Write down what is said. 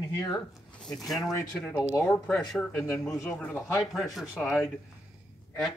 Here, it generates it at a lower pressure and then moves over to the high pressure side.